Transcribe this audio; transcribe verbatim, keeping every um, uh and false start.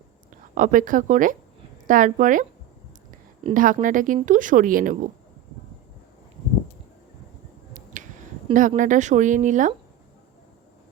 অপেক্ষা করে তারপরে ঢাকনাটা কিন্তু সরিয়ে নেব। ঢাকনাটা সরিয়ে নিলাম।